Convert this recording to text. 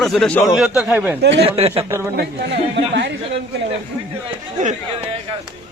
নড়লেও তো খাইবেন, নড়লে হিসাব ধরবেন নাকি?